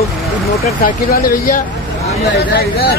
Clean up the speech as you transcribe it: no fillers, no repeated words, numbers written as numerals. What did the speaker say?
Motorcycle वाले भैया।